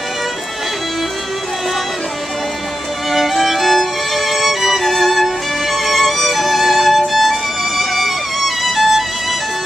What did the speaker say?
(no speech)